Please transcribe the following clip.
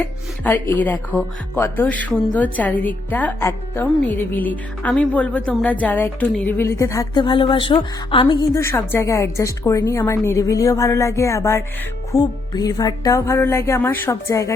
আর এই দেখো কত সুন্দর চারিদিকটা একদম নিরিবিলি। আমি বলবো তোমরা যারা একটু নিরিবিলিতে থাকতে ভালোবাসো, আমি কিন্তু সব জায়গায় অ্যাডজাস্ট করে নিই। আমার নিরিবিলিও ভালো লাগে, আবার খুব ভিড়ভাট্টাও ভালো লাগে। আমার সব জায়গা।